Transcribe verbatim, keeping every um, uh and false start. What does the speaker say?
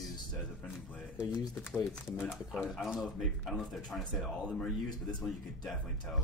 Used as a printing plate. They used the plates to make the cards. I, I don't know if maybe, I don't know if they're trying to say that all of them are used, but this one you could definitely tell.